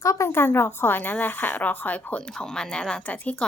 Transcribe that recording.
ก็เป็นการรอคอยนั่นแหละค่ะ รอคอยผลของมันนะ หลังจากที่ก่อน